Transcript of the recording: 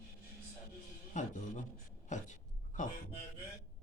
Hadi oğlum. Hadi. Kalk oğlum.